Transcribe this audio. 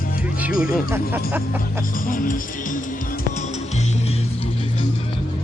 Giulio.